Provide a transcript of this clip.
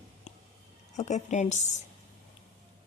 Okay friends.